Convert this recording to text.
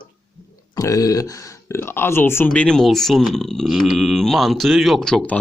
Az olsun benim olsun mantığı yok çok fazla.